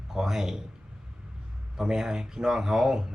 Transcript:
ขอให้พ่อแม่พี่น้องเฮา